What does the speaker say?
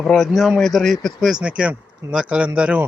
Доброго дня, мої дорогі підписники. На календарю.